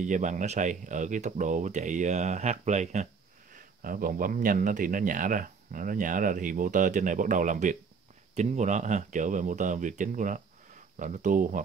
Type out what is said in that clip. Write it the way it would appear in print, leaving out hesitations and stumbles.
Dây bằng nó xoay ở cái tốc độ chạy hard play ha. Đó, còn bấm nhanh nó thì nó nhả ra, nó nhả ra thì motor trên này bắt đầu làm việc chính của nó ha, trở về motor việc chính của nó là nó tua hoặc.